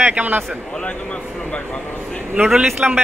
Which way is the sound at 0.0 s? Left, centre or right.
Right.